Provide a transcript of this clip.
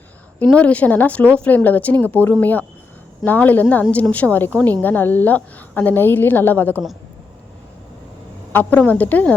இன்னொரு விஷயம் என்னென்னா, ஸ்லோ ஃப்ளேமில் வச்சு நீங்கள் பொறுமையாக 4லேருந்து 5 நிமிஷம் வரைக்கும் நீங்கள் நல்லா அந்த நெய்லேயே நல்லா வதக்கணும். அப்புறம் வந்துட்டு.